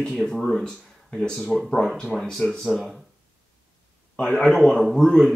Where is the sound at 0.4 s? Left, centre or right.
Centre.